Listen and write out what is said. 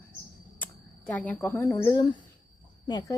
จากหยังก็เฮ้ยหนูลืม แม่เคย